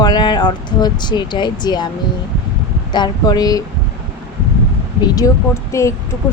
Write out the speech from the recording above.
বলার অর্থ হচ্ছে এটাই যে আমি তারপরে ভিডিও করতে একটুকু।